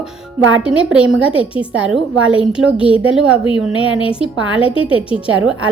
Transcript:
వాటినే ప్రేమగా తెచ్చిస్తారు. వాళ్ళ ఇంట్లో గేదెలు అవి ఉన్నాయనేసి పాలైతే తెచ్చిచ్చారు.